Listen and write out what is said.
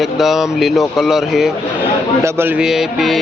એકદમ લીલો કલર છે, ડબલ વીઆઈપી.